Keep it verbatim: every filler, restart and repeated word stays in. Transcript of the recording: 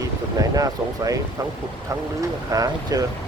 จุดไหนน่าสงสัยทั้งขุดทั้งรื้อหาให้เจอ